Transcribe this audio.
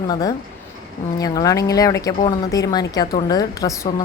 ഞങ്ങളാണെങ്കിൽ എവിടേക്കാണ് പോകണമെന്ന് തീരുമാനിക്കാത്തതുകൊണ്ട് ഡ്രസ്സൊന്നും.